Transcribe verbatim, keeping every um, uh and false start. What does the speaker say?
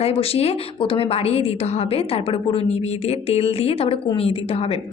কড়াই বসিয়ে প্রথমে বাড়িয়ে দিতে হবে, তারপরে পুরো নিভিয়ে দিয়ে তেল দিয়ে তারপরে কমিয়ে দিতে হবে।